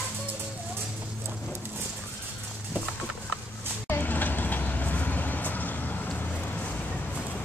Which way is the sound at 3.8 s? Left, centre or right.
Left.